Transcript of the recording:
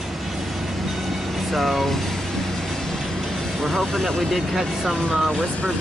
So we're hoping that we did catch some whispers.